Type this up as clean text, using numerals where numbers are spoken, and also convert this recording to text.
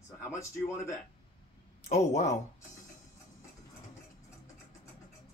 So how much do you want to bet? Oh, wow.